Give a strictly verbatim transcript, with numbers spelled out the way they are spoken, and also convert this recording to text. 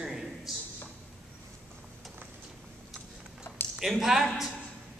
Experience. Impact.